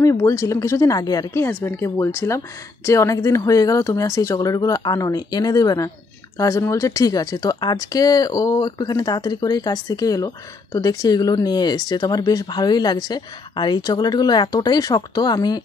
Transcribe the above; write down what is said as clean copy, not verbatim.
আমি বলছিলাম কিছুদিন আগে আর কি, হাজব্যান্ডকে বলছিলাম যে অনেক দিন হয়ে গেল তুমি আর সেই চকলেটগুলো আনোনি, এনে দেবে না? তো হাজব্যান্ড বলছে ঠিক আছে। তো আজকে ও একটুখানি তাড়াতাড়ি করেই কাজ থেকে এলো, তো দেখছি এগুলো নিয়ে এসছে। তো আমার বেশ ভালোই লাগছে। আর এই চকলেটগুলো এতটাই শক্ত, আমি